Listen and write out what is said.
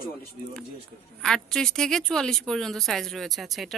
38 থেকে 44 পর্যন্ত সাইজ রয়েছে। আচ্ছা, এটা।